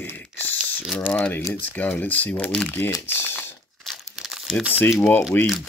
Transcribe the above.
Alrighty, let's go. Let's see what we get. Let's see what we